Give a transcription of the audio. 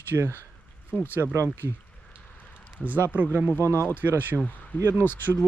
Funkcja bramki zaprogramowana, otwiera się jedno skrzydło.